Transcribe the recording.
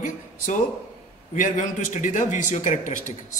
Okay, so we are going to study the VCO characteristic.